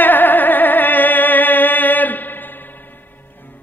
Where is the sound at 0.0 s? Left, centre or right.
Left.